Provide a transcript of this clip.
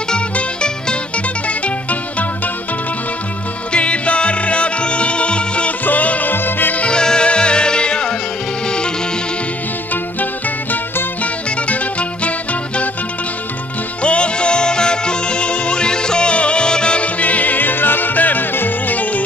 Chitarra cu su sonu imperiali. O sonaturi, sonamilla a tempu.